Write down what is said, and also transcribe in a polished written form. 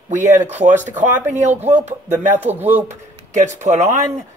We add across the carbonyl group, the methyl group gets put on.